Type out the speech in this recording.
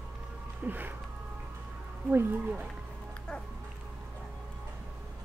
What are you doing?